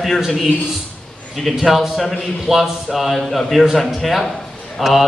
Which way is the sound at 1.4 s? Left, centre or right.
Centre.